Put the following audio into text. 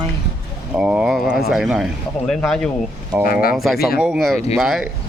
อ๋อก็ให้ใส่หน่อย เพราะผมเล่นพระอยู่ อ๋อใส่สององค์อะไว้